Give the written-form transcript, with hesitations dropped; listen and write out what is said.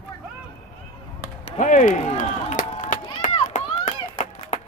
Hey! Yeah, boys!